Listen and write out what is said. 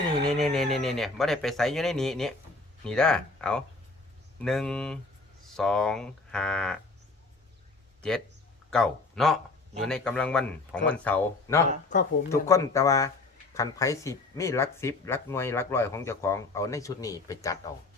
นี่ บ่ได้ไปใส่อยู่ในนี้ นี่ นี่เด้อ เอา 1 2 5 7 9 เนาะ อยู่ในกำลังวันของวันเสาร์เนาะ ครับผม ทุกคน แต่ว่าคันไผสิมีหลักสิบ หลักหน่วย หลักร้อยของเจ้าของ เอาในชุดนี้ไปจัดเอา